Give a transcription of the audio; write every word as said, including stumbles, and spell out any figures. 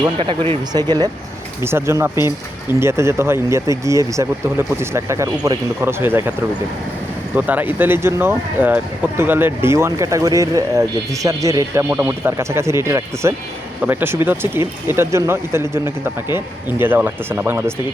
One ক্যাটাগরির ভিসায় গেলে ভিসার জন্য আপনি ইন্ডিয়াতে যেতে হয়, ইন্ডিয়াতে গিয়ে ভিসা করতে হলে পঁচিশ লাখ টাকার উপরে কিন্তু খরচ হয়ে যায় ক্ষেত্রবিশেষে। তো তারা ইতালির জন্য পর্তুগালের ডি ওয়ান ক্যাটাগরির যে ভিসার যে রেটটা মোটামুটি তার কাছাকাছি রেটে রাখতেছে। তবে একটা সুবিধা হচ্ছে কি, এটার জন্য ইতালির জন্য কিন্তু আপনাকে ইন্ডিয়া যাওয়া লাগতেছে না, বাংলাদেশ থেকে।